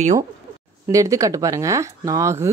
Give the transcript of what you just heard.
இந்த எடுத்துக்காட்டு பாருங்க. நாகு.